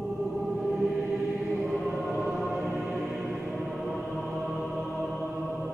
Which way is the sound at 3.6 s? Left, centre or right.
Centre.